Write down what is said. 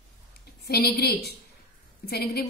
Fenugreek.